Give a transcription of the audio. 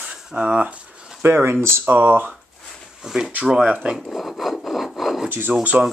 Bearings are a bit dry, I think, which is also, I'm